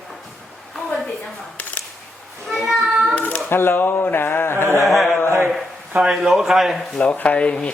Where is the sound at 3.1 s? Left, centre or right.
Left.